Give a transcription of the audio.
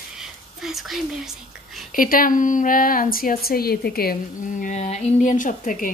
But it's quite embarrassing. এটা আমরা আনছি হচ্ছে ইয়ে থেকে, ইন্ডিয়ান শপ থেকে।